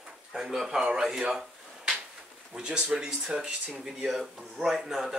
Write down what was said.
Anglo Apparel right here. We just released Turkish Ting video right now.